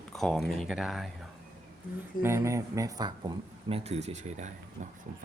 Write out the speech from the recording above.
ขอมอย่างนี้ก็ได้เนาะ แม่ฝากผมแม่ถือเฉยๆได้เนาะผม